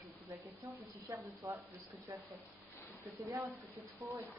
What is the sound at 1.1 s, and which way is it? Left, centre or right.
Speech, right.